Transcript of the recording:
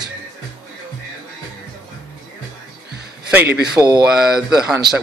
Failure before the handset.